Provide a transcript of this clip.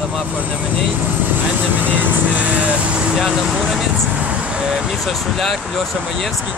For nominate. I'm nominate Diana Muromets, Misha Shulyak, Леша Маевский.